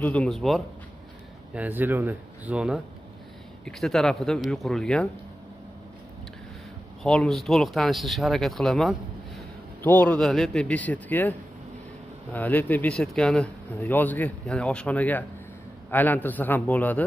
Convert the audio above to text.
Hududimiz bor, ya'ni зеленый zona. Ikkita tarafida uy qurilgan. Hovlimizni to'liq tanishtirishga harakat qilaman. To'g'rida летний беседка. Летний беседка ni yozgi, ya'ni oshxonaga aylantirsa ham bo'ladi.